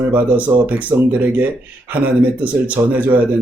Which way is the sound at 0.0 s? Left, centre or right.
Right.